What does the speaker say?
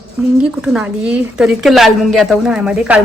मुंगी कुठून आली? तर इतके लाल मुंगी आता उन्हाळ्यामध्ये. काल.